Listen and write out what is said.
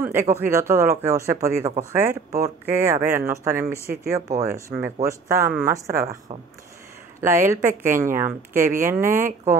He cogido todo lo que os he podido coger porque, a ver, al no estar en mi sitio, pues me cuesta más trabajo. La El pequeña, que viene con